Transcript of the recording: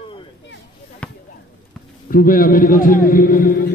कृपया medical Tim.